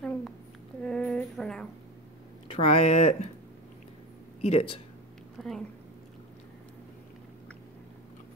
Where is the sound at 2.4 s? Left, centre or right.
Left.